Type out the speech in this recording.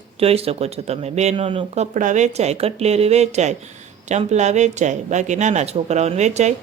જોઈ શકો છો તમે, બહેનોનું કપડાં વેચાય, કટલેરી વેચાય, ચંપલા વેચાય, બાકી નાના છોકરાઓને વેચાય.